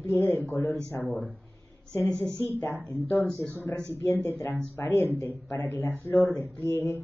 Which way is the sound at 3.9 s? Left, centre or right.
Left.